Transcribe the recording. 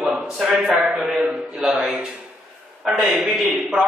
1 7 factorial ఇలా రాయొచ్చు. అంటే వీటి.